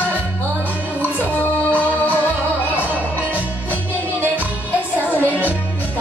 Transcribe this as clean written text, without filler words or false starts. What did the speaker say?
予错，对面的你的笑脸。